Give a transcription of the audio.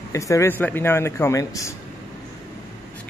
If there is, let me know in the comments. It's